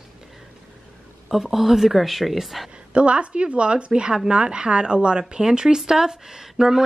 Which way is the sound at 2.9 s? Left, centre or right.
Right.